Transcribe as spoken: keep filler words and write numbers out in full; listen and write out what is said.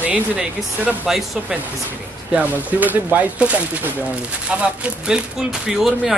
Range रहेगी सिर्फ बाईस सौ पैंतीस की रेंज। क्या बात, सिर्फ और सिर्फ बाईस सौ पैंतीस रुपये ओनली। अब आपको बिल्कुल प्योर में।